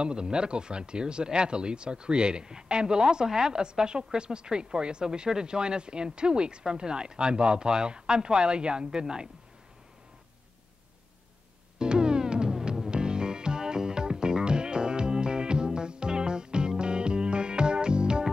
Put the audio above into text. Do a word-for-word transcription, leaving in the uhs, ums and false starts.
Some of the medical frontiers that athletes are creating. And we'll also have a special Christmas treat for you, so be sure to join us in two weeks from tonight. I'm Bob Pyle. I'm Twyla Young. Good night.